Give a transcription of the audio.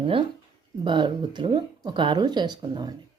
బారు గుత్తులు ఒక 6 చేసుకుందామండి.